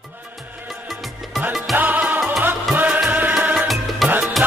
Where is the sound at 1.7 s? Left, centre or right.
Right.